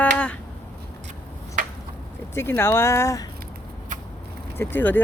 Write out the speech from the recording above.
짹짹이 나와. 짹짹이 어디?